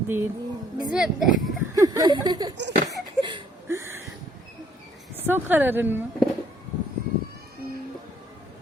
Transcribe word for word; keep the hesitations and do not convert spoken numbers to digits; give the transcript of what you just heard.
Değil. Bizim evde. Son kararın mı?